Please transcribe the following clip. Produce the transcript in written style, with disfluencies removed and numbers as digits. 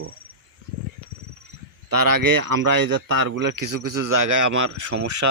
তার আগে আমরা এই যে তারগুলোর কিছু কিছু জায়গায় আমার সমস্যা।